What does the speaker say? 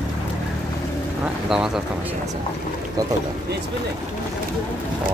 Damas avtomashinasi sotuvda. Nechi pullik?